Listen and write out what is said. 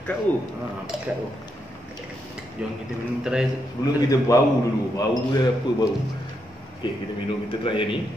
Pekat tu. Ha, pekat tu. Jom kita minum try. Sebelum kita bau dulu. Bau dia apa bau. Okey, kita minum, kita try yang ni.